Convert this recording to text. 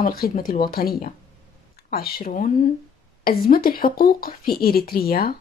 الخدمة الوطنية. 20. أزمة الحقوق في إريتريا.